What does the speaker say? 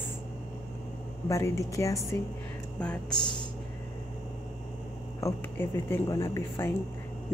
Baridi kiasi, but hope everything gonna be fine.